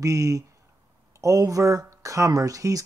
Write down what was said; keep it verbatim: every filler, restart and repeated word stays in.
be overcomers. He's